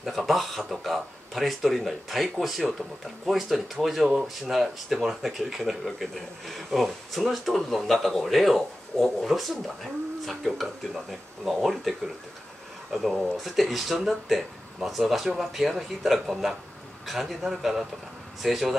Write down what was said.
なんかバッハとかパレストリーナに対抗しようと思ったら、こういう人に登場してもらわなきゃいけないわけで、その人の中を霊を下ろすんだね、作曲家っていうのはね、まあ、降りてくるっていうか、そして一緒になって松尾芭蕉がピアノ弾いたらこんな感じになるかなとか、清少。